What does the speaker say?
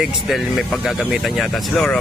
Dahil may paggagamitan yata sila or